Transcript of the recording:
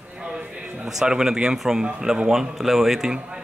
We started winning the game from level 1 to level 18.